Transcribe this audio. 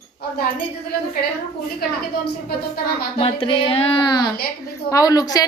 ಅವ್ರ ಧಾರಣೆ ಇದ್ದಿದ್ದಿಲ್ಲ ಅಂದ್ರೆ ಕಡೆ ಕೂಲಿ ಕಟ್ಟಿಗೆ 100 ರೂಪಾಯಿ ತಗೋತಾರ. ಮತ್ರಿ ಅವು ಲುಕ್ಸೇನ್.